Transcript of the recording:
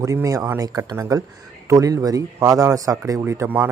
உரிமை ஆணை கட்டணங்கள், தொழில் வரி, பாதாள சாக்கடை உள்ளிட்ட.